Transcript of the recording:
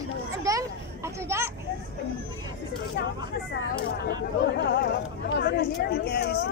And then after that,